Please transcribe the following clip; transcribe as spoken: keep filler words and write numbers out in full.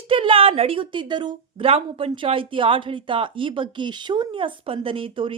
ಇಷ್ಟೆಲ್ಲ ನಡೆಯುತ್ತಿದ್ದರೂ ಗ್ರಾಮ ಪಂಚಾಯಿತಿ ಆಡಳಿತ ಈ ಬಗ್ಗೆ ಶೂನ್ಯ ಸ್ಪಂದನೆ ತೋರಿ.